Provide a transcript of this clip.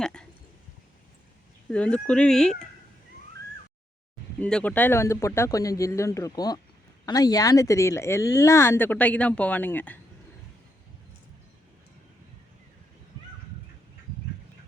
இது வந்து குருவி. இந்த கொட்டாயில் வந்து போட்டால் கொஞ்சம் ஜில்லுன்னு இருக்கும். ஆனால் ஏன்னு தெரியல, எல்லாம் அந்த கொட்டாய்க்கு தான் போவானுங்க.